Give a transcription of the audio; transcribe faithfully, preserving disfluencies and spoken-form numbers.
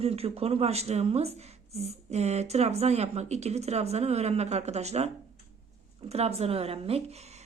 Bugünkü konu başlığımız e, trabzan yapmak, ikili trabzanı öğrenmek arkadaşlar. Trabzanı öğrenmek.